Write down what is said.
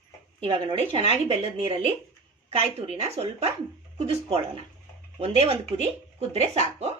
ಇವಾಗ ನೋಡಿ, ಚೆನ್ನಾಗಿ ಬೆಲ್ಲದ ನೀರಲ್ಲಿ ಕಾಯಿ ತುರಿನ ಸ್ವಲ್ಪ ಕುದಿಸ್ಕೊಳ್ಳೋಣ. ಒಂದೇ ಒಂದು ಕುದಿ ಕುದ್ರೆ ಸಾಕು.